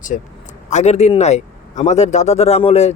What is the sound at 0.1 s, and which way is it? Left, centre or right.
Speech, left.